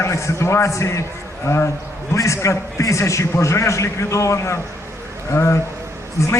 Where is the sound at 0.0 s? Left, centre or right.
Left.